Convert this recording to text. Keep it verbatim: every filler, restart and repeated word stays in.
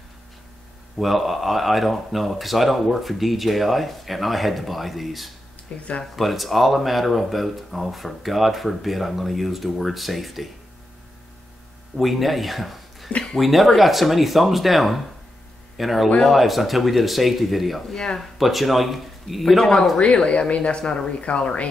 Well, I, I don't know, 'cause I don't work for D J I, and I had to buy these. Exactly. But it's all a matter about, oh, for God forbid I'm gonna use the word safety. We, ne- we never got so many thumbs down in our Well, lives until we did a safety video. Yeah. But you know, you, you don't But you know, want... really, I mean, that's not a recall or